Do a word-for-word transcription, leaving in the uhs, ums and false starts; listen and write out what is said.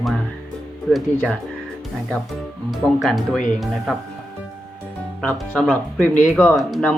มาเพื่อที่จะนะครับป้องกันตัวเองนะครับ ครับสำหรับคลิปนี้ก็นำ